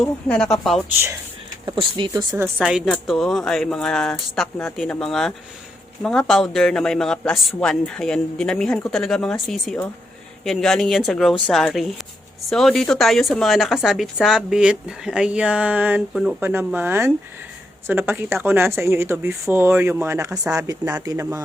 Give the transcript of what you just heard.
Na naka-pouch. Tapos dito sa side na to ay mga stock natin ng mga powder na may mga plus 1. Ayan, dinamihan ko talaga, mga sisi, oh. Yan, galing yan sa grocery. So, dito tayo sa mga nakasabit-sabit. Ayan, puno pa naman. So, napakita ko na sa inyo ito before, yung mga nakasabit natin ng mga